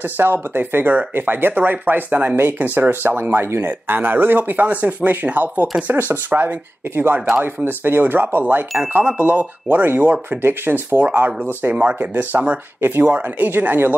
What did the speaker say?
To sell, but they figure if I get the right price, then I may consider selling my unit. And I really hope you found this information helpful. Consider subscribing if you got value from this video. Drop a like and comment below what are your predictions for our real estate market this summer. If you are an agent and you're